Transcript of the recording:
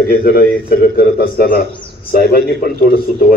सगळेजण हे सगळं करत असताना साहेबांनी पण थोडं सुतोवाच.